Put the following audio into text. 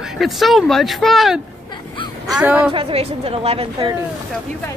It's so much fun. Our lunch reservation's at 11:30. So if you guys.